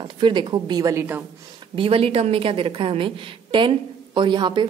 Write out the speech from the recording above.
फिर देखो बी वाली टर्म, बी वाली टर्म में क्या दे रखा है हमें 10 और यहाँ पे।